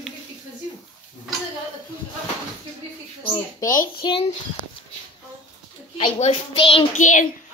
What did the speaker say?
Frigorífico vazio. Aqui o frigorífico vazio. Or bacon. I was thinking.